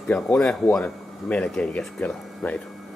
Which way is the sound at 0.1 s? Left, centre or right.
Left.